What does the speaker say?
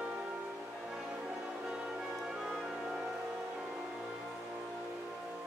(no speech)